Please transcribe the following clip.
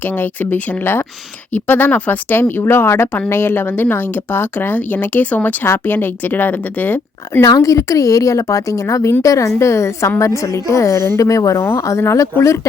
எங்கள் எக்ஸிபிஷனில். இப்போ தான் நான் ஃபஸ்ட் டைம் இவ்வளோ ஆடை பண்ணையில் வந்து நான் இங்கே பார்க்குறேன். எனக்கே so much happy and எக்ஸைட்டடாக இருந்தது. நாங்கள் இருக்கிற ஏரியாவில் பார்த்தீங்கன்னா வின்டர் அண்டு சம்மர்னு சொல்லிட்டு ரெண்டுமே வரும். அதனால குளிர்.